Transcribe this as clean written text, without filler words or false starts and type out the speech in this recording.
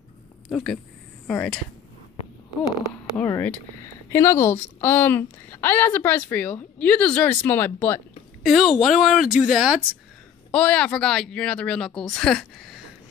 Okay. Alright. Oh, alright. Hey, Knuckles, I got a surprise for you. You deserve to smell my butt. Ew, why do I want to do that? Oh yeah, I forgot. You're not the real Knuckles.